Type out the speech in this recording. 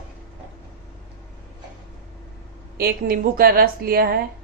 एक नींबू का रस लिया है।